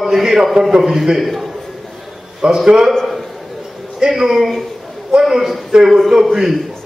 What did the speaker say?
Mixi rakɔntɔfilife. Parce que i nu, wo nu te woto kui.